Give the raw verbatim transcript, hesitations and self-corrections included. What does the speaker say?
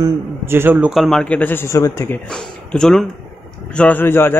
যেসব local market আছে সেসবের থেকে। তো চলুন সরাসরি যাওয়া যায়।